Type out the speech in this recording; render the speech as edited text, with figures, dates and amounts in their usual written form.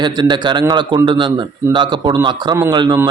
അദ്ദേഹത്തിന്റെ കരങ്ങളെ കൊണ്ട് നിന്ന് ഉണ്ടാക്കപ്പെടുന്ന അക്രമങ്ങളിൽ നിന്ന്.